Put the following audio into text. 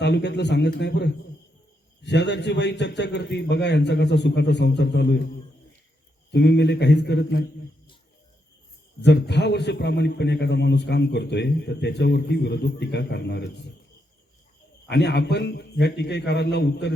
तालुक्यातलं सांगत नाही बरं. शेजारची बाई चर्चा करते, बघा यांचा कसा सुखाचा संसार चालू आहे, तुम्ही मेले काहीच करत नाही. जर 10 वर्ष प्रामाणिकपणे एखादा माणूस काम करतोय तर त्याच्यावरती विरोधक टीका करणारच आणि आपण या टीकाकारांना उत्तर.